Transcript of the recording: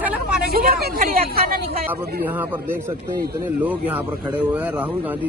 सुबह के खड़े हैं, खाना नहीं खाया। आप अभी यहाँ पर देख सकते हैं इतने लोग यहाँ पर खड़े हुए हैं। राहुल गांधी।